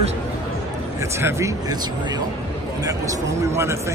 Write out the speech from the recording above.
It's heavy, it's real, and that was fun. We want to thank